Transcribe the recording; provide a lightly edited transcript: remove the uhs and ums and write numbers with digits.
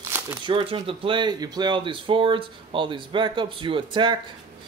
It's your turn to play. You play all these forwards, all these backups, you attack.